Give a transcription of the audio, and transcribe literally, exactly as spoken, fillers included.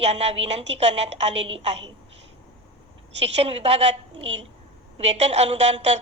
यांना विनंती करण्यात आलेली आहे. शिक्षण विभागातील वेतन अनुदान तर.